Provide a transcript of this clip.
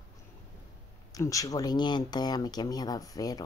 Non ci vuole niente, amica mia, davvero.